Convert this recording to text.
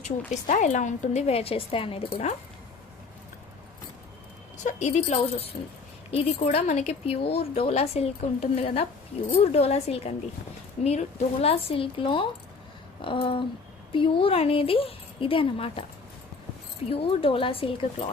చూపిస్తా ఎలా ఉంటుంది వేర్ చేస్తే అనేది కూడా. సో ఇది బ్లౌజ్ వస్తుంది. ఇది కూడా మనకి ప్యూర్ డోలా సిల్క్ ఉంటుంది కదా, ప్యూర్ డోలా సిల్క్ అండి. మీరు డోలా సిల్క్లో ప్యూర్ అనేది ఇదే అన్నమాట, ప్యూర్ డోలా సిల్క్ క్లాత్.